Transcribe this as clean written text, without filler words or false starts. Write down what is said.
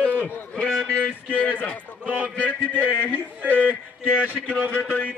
Foi a minha esquerda, 90 e DRC. Quem acha que 90 e